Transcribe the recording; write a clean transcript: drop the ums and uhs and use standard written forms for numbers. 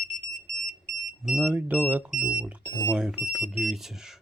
Ну, навіть далеко доволі тримаю тут, дивіться ж.